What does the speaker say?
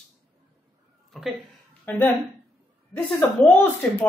Okay, and then this is the most important.